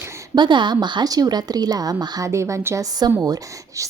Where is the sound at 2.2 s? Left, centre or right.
Right.